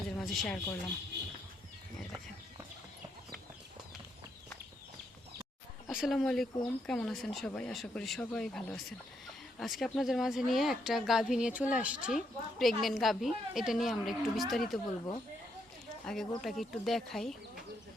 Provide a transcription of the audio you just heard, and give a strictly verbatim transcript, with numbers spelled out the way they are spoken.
আপনাদের মাঝে শেয়ার করলাম। এই দেখেন। আসসালামু আলাইকুম, কেমন আছেন সবাই? আশা করি সবাই ভালো আছেন। আজকে আপনাদের মাঝে নিয়ে একটা গাভী নিয়ে চলে আসছি, প্রেগনেন্ট গাভী। এটা নিয়ে আমরা একটু বিস্তারিত বলবো। আগে গোটাকে একটু দেখাই।